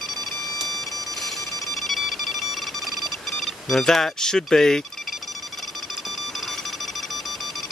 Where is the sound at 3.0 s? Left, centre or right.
Centre.